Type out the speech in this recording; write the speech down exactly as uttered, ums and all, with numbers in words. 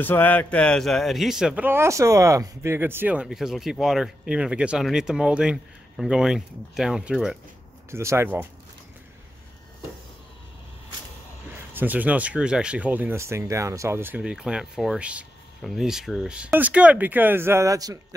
This will act as uh, adhesive, but it'll also uh, be a good sealant because it'll keep water, even if it gets underneath the molding, from going down through it to the sidewall. Since there's no screws actually holding this thing down, it's all just gonna be clamp force from these screws. That's good because uh, that's